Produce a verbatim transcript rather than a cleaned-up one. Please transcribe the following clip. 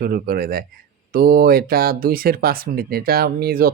শুরু করে দেয়। তো এটা দুই চার পাঁচ মিনিট, এটা আমি যত।